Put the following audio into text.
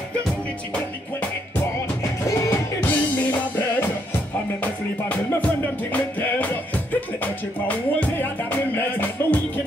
The energy delinquent it gone. It leave me in a bed. I make me sleep until my friend them think me dead. It let me chip a whole day that me meds. Make me weak.